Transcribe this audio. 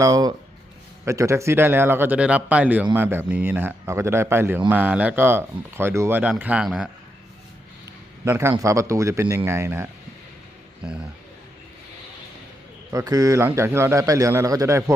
เรา ไปจดแท็กซี่ได้แล้วเราก็จะได้รับป้ายเหลืองมาแบบนี้นะฮะเราก็จะได้ป้ายเหลืองมาแล้วก็คอยดูว่าด้านข้างนะฮะ ด้านข้างฝาประตูจะเป็นยังไงนะฮะ ก็คือหลังจากที่เราได้ป้ายเหลืองแล้วเราก็จะได้พวก